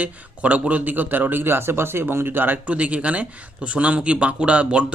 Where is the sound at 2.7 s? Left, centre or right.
Right.